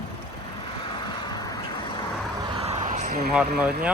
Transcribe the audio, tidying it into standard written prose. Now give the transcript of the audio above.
Всім гарного дня.